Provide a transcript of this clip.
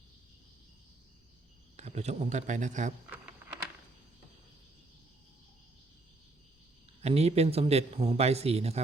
ครับเราชมองค์ถัดไปนะครับ อันนี้เป็นสมเด็จหูใบสีนะครับ